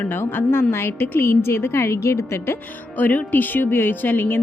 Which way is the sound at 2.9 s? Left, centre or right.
Left.